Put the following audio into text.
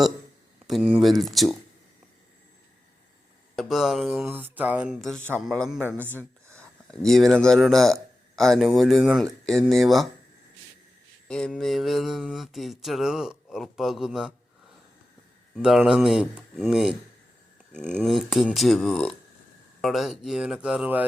പിൻവലിച്ചു. വായ്പ നൽകുന്ന സ്ഥാപനത്തിൽ ശമ്പളം, പെൻഷൻ, ജീവനക്കാരുടെ ആനുകൂല്യങ്ങൾ എന്നിവയിൽ നിന്ന് തിരിച്ചടവ് ഉറപ്പാക്കുന്ന ഇതാണ് നീക്കം ചെയ്തത്. അവിടെ ജീവനക്കാർ.